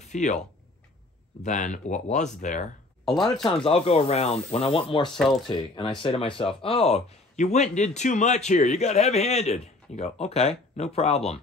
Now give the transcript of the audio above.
Feel than what was there. A lot of times I'll go around when I want more subtlety and I say to myself, oh, you went and did too much here. You got heavy-handed. You go, okay, no problem.